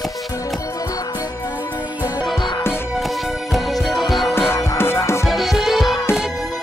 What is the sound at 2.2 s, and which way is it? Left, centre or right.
Music, left.